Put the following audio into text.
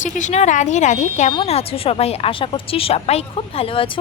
শ্রীকৃষ্ণ, রাধে রাধে। কেমন আছো সবাই? আশা করছি সবাই খুব ভালো আছো।